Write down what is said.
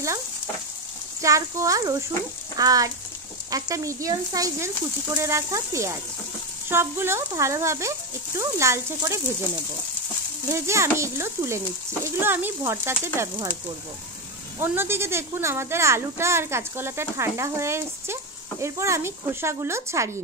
দিলাম 4 কোয়া রসুন আর একটা মিডিয়াম সাইজের কুচি করে রাখা পেঁয়াজ। সবগুলো ভালোভাবে একটু লালচে করে ভেজে নেব। ভেজে আমি এগুলো তুলে নিচ্ছি। এগুলো আমি ভর্তাতে ব্যবহার করব। অন্যদিকে দেখুন আমাদের আলুটা আর কাঁচকলাটা ঠান্ডা হয়ে এসছে। এরপর আমি খোসাগুলো ছাড়িয়ে